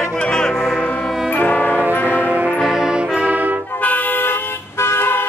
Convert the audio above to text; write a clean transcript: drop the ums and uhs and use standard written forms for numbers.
With us.